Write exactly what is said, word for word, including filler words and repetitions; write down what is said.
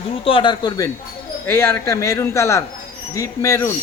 দ্রুত অর্ডার করবেন। এই আর একটা maroon colour, deep maroon.